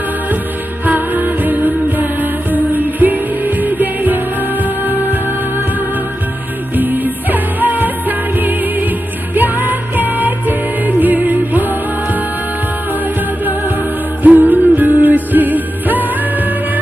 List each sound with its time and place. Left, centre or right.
0.8 s music: right
6.8 s music: right
14.2 s music: right